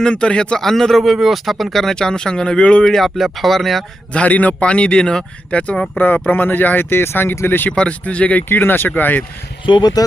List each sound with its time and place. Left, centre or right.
0.0 s speech: centre
0.6 s speech: centre
2.8 s speech: centre
4.1 s speech: left
5.7 s speech: centre
6.0 s speech: left
6.9 s speech: left
7.8 s speech: left